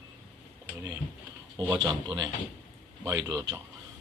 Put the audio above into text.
これね、おばちゃんとね、ワイルドちゃん。